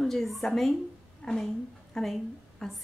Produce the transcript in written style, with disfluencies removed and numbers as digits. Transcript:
Diz amém, amém, amém. Assim.